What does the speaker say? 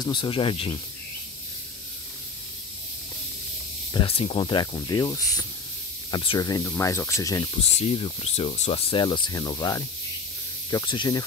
No seu jardim, para se encontrar com Deus, absorvendo mais oxigênio possível para suas células se renovarem, que o oxigênio é